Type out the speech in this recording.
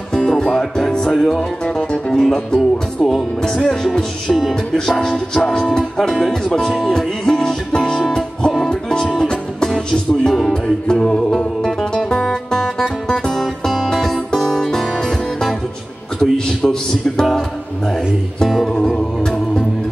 Труба опять зовет, натура склонна к свежим ощущениям, и жаждет, жаждет организм общения, и ищет, ищет, хопа приключения, и чистую найдет. Кто ищет, тот всегда найдет.